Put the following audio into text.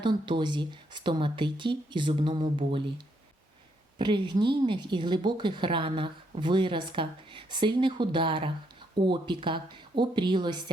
Пародонтозі, стоматиті і зубному болі. При гнійних і глибоких ранах, виразках, сильних ударах, опіках, опрілостях.